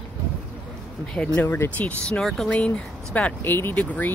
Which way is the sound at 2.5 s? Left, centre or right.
Centre.